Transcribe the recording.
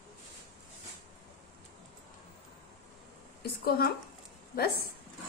इसको हम बस।